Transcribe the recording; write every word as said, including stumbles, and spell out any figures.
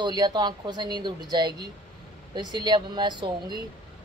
सो लिया तो आंखों से नींद उठ जाएगी, तो इसीलिए अब मैं सोऊंगी।